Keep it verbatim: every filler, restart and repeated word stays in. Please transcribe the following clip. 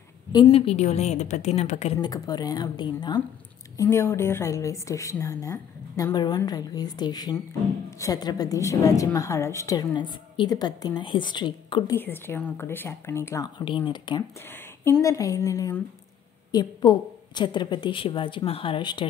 இந்த வீடியோவில் எதை பற்றி நான் பகிர்ந்துக்க போகிறேன் அப்படின்னா, இந்தியாவுடைய railway ஸ்டேஷனான number one railway station Chhatrapati Shivaji Maharaj terminus, இது பற்றின ஹிஸ்ட்ரி, குட்டி ஹிஸ்ட்ரி அவங்க கூட ஷேர் பண்ணிக்கலாம் அப்படின்னு இருக்கேன். இந்த ரயில் நிலையம் எப்போது சத்ரபதி சிவாஜி மகாராஜ்.